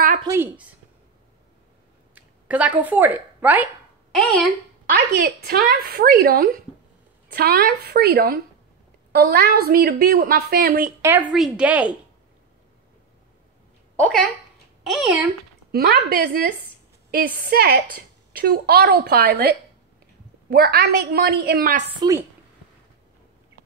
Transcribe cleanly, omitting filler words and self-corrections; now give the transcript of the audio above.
I please, because I can afford it, right? And I get time freedom. Time freedom allows me to be with my family every day. Okay. And my business is set to autopilot where I make money in my sleep.